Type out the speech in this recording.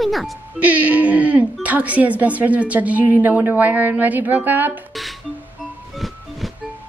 Not. Toxia is best friends with Judge Judy. No wonder why her and Reggie broke up.